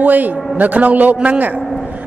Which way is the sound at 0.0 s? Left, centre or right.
Right.